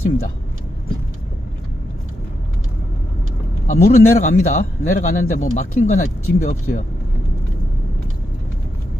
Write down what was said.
있습니다. 아, 물은 내려갑니다. 내려가는데 뭐 막힌 거나 진배 없어요.